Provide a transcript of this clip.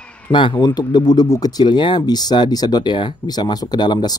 Nah, untuk debu-debu kecilnya bisa disedot ya, bisa masuk ke dalam dust.